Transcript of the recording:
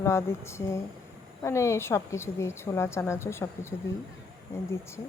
দিচ্ছে, মানে সব কিছু দিয়ে, ছোলা চানাচুর সব কিছু দিয়ে দিচ্ছে।